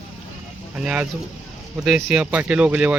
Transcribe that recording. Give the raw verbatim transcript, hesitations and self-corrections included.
आणि आज उदयसिंह पाटील ओगलेवाडी.